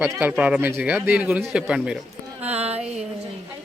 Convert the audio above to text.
పథకాలు ప్రారంభించింది కదా, దీని గురించి చెప్పండి మీరు.